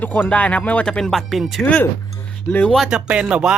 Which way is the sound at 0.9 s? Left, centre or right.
Centre.